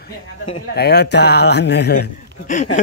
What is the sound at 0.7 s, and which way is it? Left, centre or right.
Speech, left.